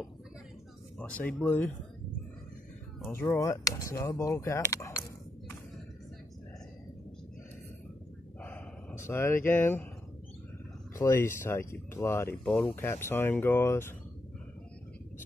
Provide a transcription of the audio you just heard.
I see blue. I was right, that's another bottle cap. I'll say it again. Please take your bloody bottle caps home, guys.